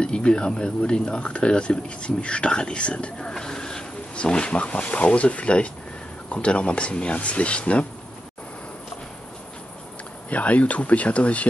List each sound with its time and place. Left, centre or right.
0.0 s speech: centre
10.3 s speech: left